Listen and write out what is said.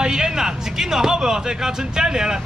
鱼烟啦，一斤偌好卖偌济，加剩这尔啦。